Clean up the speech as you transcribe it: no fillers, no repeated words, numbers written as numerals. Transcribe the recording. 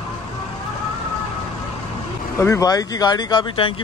अभी भाई की गाड़ी का भी टैंकी।